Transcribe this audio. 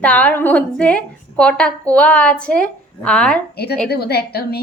তার মধ্যে কটা কোয়া আছে আর এটাতে বোধহয় একটাও নেই।